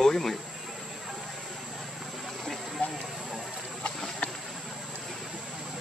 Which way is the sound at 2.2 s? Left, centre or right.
Centre.